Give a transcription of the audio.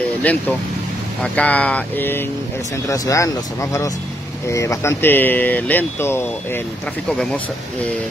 Lento acá en el centro de la ciudad, en los semáforos, bastante lento el tráfico. Vemos.